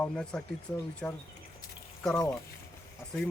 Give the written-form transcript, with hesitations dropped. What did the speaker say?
लावण्यासाठीचा विचार करावा असंही.